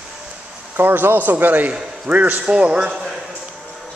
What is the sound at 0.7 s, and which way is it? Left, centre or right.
A man's voice, right.